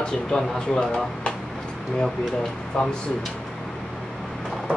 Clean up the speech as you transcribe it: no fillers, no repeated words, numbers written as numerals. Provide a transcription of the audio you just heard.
剪断拿出来啊，没有别的方式。